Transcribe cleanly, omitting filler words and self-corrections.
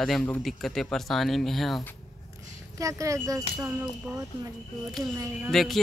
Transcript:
हम लोग दिक्कतें परेशानी में हैं। क्या करें दोस्तों, हम लोग बहुत मजबूरी में हैं। देखिए।